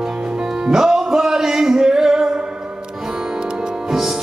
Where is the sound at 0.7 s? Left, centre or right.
Centre.